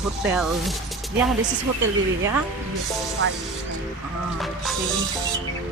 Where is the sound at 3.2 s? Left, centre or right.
Right.